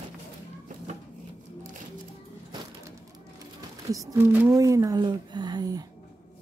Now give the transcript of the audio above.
Kastuumooyin aa loo baahan yahay.